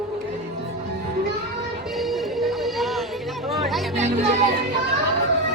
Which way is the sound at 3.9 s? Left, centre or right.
Right.